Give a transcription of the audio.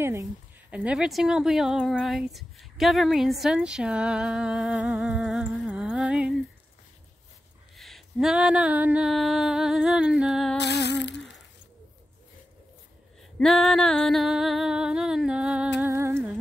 And everything will be alright. Cover me in sunshine. Na na na na na. Na na na na na na.